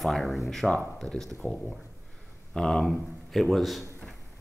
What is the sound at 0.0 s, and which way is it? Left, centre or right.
Speech, centre.